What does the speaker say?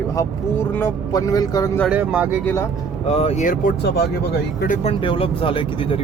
हा पूर्ण पनवेल करंजाडे मागे गेला. एअरपोर्टचा भाग आहे बघा, इकडे पण डेव्हलप झालाय कितीतरी.